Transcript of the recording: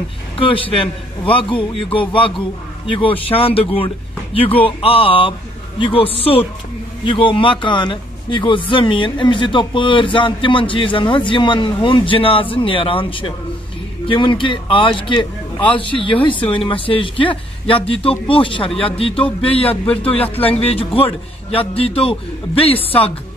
کٲشرٮ۪ن وَگوٗ، یہِ گوٚو وَگوٗ، یہِ گوٚو شاندٕ گُنٛڈ، یہِ گوٚو آب، یہِ گوٚو سوٚت، یہِ گوٚو مکانہٕ، یہِ گوٚو زٔمیٖن۔ أمِس دیٖتو پٲرۍ زان تِمن چیٖزن ہٕنٛز یِمن ہُنٛد جنازٕ نیران چھُ۔ کیونکہ آز چھِ یِہے سٲنۍ میسیج کہِ یتھ دیٖتو پوچھر، یتھ دیٖتو بیٚیہِ، یتھ بٔرۍتو یتھ لینٛگویج گۄڈ، یتھ دیٖتو بیٚیہِ سگ۔